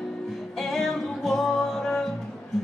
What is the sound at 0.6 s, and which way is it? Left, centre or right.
Music, centre.